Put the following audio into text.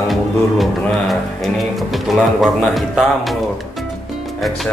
Mundur lur. Nah, ini kebetulan warna hitam lur. XL.